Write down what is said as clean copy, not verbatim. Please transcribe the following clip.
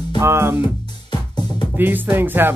These things have